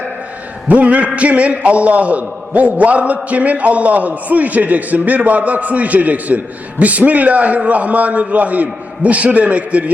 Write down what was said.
Bu mülk kimin? Allah'ın. Bu varlık kimin? Allah'ın. Su içeceksin, bir bardak su içeceksin. Bismillahirrahmanirrahim. Bu şu demektir.